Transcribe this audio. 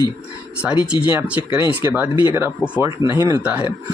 सारी चीज़ें आप चेक करें। इसके बाद भी अगर आपको फॉल्ट नहीं मिलता है।